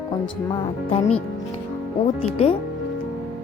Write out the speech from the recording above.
கொஞ்சமாக தண்ணி ஊற்றிட்டு.